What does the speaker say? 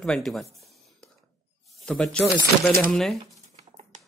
21। तो बच्चों, इससे पहले हमने